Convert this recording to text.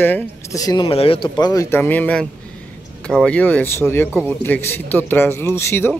Este sí no me lo había topado. Y también vean, Caballero del Zodíaco, bootlegcito traslúcido.